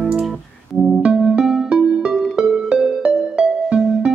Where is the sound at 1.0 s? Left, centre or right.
Centre.